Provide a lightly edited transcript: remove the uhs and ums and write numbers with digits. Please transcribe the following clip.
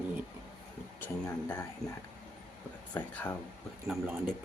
นี่ ใช้งานได้นะฮะเปิดไฟเข้า เปิดน้ำร้อนได้